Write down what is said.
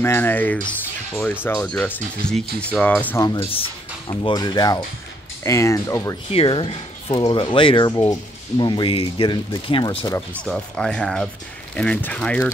Mayonnaise, Chipotle salad dressing, tzatziki sauce, hummus. I'm loaded out. And over here, for a little bit later, when we get in the camera set up and stuff, I have an entire